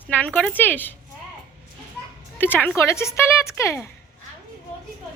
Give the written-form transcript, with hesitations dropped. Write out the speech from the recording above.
স্নান করেছিস? তুই চান করেছিস তাহলে আজকে?